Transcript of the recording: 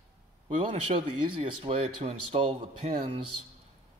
We want to show the easiest way to install the pins.